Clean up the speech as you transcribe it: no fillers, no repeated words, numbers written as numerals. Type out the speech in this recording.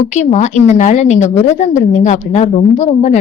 முக்கியமா இந்த நாள்ல நீங்க விரதம் இருந்தீங்க அப்படின்னா ரொம்ப ரொம்ப